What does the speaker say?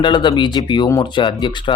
ಮಂಡಲದ ಬಿಜೆಪಿ ಯುವ ಮೋರ್ಚಾ ಅಧ್ಯಕ್ಷರಾದ.